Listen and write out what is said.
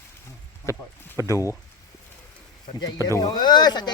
แต่ปลาดู สัตว์ใหญ่ ปลาดู เอ้ยสัตว์ใหญ่